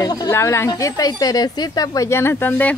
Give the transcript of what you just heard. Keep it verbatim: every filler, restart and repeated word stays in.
La Blanquita y Teresita pues ya no están de